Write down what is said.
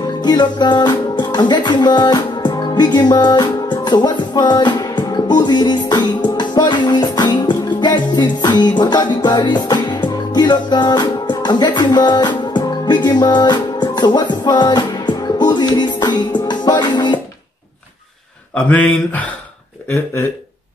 Kilo come, I'm getting money, big money. So what's fun? Who be risky? Body whiskey, get tipsy, but all the risky. Kilo come, I'm getting money, big money. So what's fun? Who be risky? Body whiskey. I mean,